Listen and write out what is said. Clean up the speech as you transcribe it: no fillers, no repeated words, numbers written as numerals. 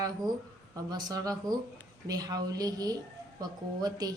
വബസറഹു ബിഹൗലിഹി വഖുവ്വതിഹി.